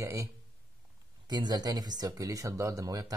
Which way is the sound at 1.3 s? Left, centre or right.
Right.